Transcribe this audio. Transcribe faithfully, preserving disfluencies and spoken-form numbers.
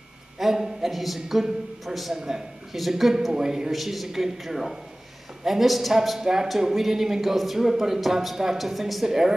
And, and he's a good person then. He's a good boy, or she's a good girl. And this taps back to, we didn't even go through it, but it taps back to things that Eric